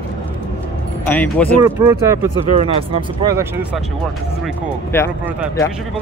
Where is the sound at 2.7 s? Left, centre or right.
Centre.